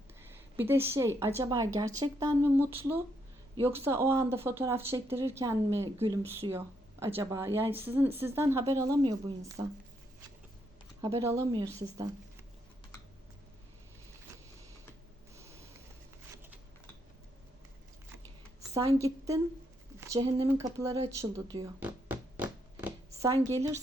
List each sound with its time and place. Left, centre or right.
0.2 s a woman's voice: centre
11.0 s a woman's voice: centre
18.7 s a woman's voice: centre
21.2 s a sound: centre
23.3 s a woman's voice: centre